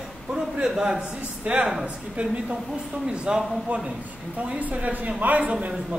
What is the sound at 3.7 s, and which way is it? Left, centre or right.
Speech, right.